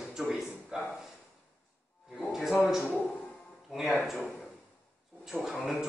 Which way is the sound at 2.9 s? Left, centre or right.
Left.